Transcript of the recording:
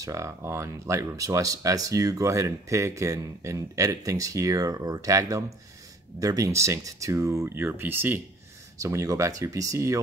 On Lightroom. So as you go ahead and pick and edit things here or tag them, they're being synced to your PC. So when you go back to your PC,